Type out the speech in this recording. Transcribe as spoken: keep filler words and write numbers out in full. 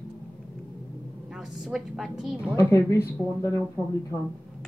Now switch my team, boy. Okay, respawn, then it'll probably come.